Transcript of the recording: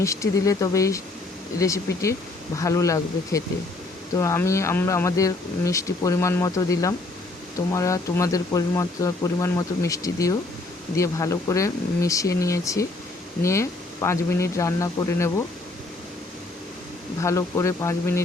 মিষ্টি দিলে তবে এই রেসিপিটি ভালো লাগবে খেতে। তো আমরা আমাদের মিষ্টি পরিমাণ মতো দিলাম, তোমরা তোমাদের পরিমাণ মতো মিষ্টি দিও। দিয়ে ভালো করে মিশিয়ে নিয়েছি, নিয়ে 5 মিনিট রান্না করে নেব। ভালো করে 5 মিনিট।